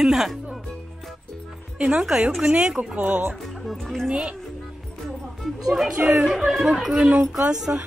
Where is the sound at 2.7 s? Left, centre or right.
Right.